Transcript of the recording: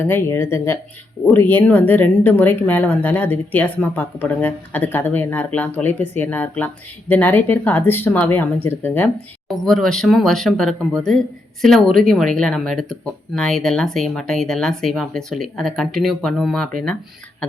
எழுதுங்க. ஒரு எண் வந்து 2 முறைக்கு மேலே வந்தாலே அது வித்தியாசமாக பார்க்கப்படுங்க. அது கதவு எண்ணாக இருக்கலாம், தொலைபேசி எண்ணாக இருக்கலாம். இது நிறைய பேருக்கு அதிர்ஷ்டமாகவே அமைஞ்சிருக்குங்க. ஒவ்வொரு வருஷமும் வருஷம் பிறக்கும்போது சில உறுதிமொழிகளை நம்ம எடுத்துப்போம். நான் இதெல்லாம் செய்ய மாட்டேன், இதெல்லாம் செய்வேன் அப்படின்னு சொல்லி அதை கண்டினியூ பண்ணுவோமா அப்படின்னா அது.